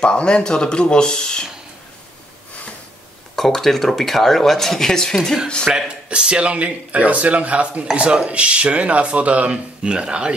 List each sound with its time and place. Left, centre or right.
0.0 s speech: centre
3.3 s speech: centre
5.7 s speech: centre